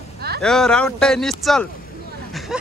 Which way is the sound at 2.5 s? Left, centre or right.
Centre.